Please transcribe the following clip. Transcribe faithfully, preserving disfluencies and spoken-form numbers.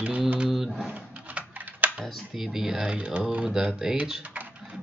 Include stdio dot h.